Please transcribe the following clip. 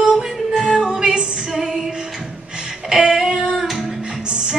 And they'll be safe and sound.